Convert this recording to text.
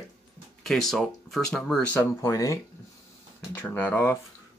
Okay, so first number is 7.8. And turn that off.